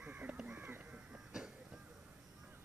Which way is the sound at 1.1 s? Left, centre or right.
Centre.